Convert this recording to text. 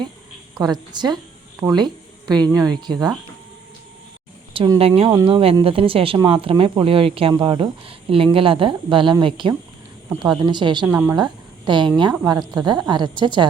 കുറച്ച് പുളി പിഴിഞ്ഞൊഴിക്കുക. ചുണ്ടങ്ങ ഒന്ന് വെന്തതിന് ശേഷം മാത്രമേ പുളി ഒഴിക്കാൻ പാടൂ, ഇല്ലെങ്കിൽ അത് ബലം വയ്ക്കും. അപ്പോൾ അതിന് ശേഷം നമ്മൾ തേങ്ങ വറുത്തത് അരച്ച് ചേർക്കുക.